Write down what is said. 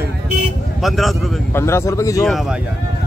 1500 रुपए की। 1500 रुपए की जोड़। हाँ भाई।